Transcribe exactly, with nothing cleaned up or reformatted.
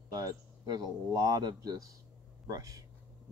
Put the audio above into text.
But there's a lot of just brush.